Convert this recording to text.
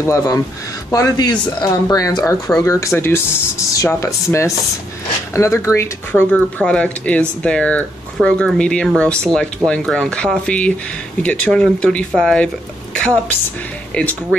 Love them. A lot of these brands are Kroger because I do shop at Smith's. Another great Kroger product is their Kroger Medium Roast Select Blend Ground Coffee. You get 235 cups. It's great.